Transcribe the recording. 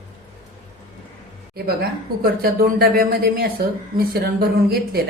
हे बघा, कुकरच्या दोन डब्यामध्ये मी असं मिश्रण भरून घेतलेलं.